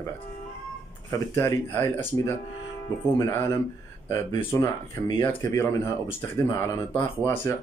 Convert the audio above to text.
النبات. فبالتالي هاي الأسمدة بقوم العالم بصنع كميات كبيرة منها وبيستخدمها على نطاق واسع.